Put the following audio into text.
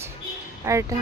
আর এটা।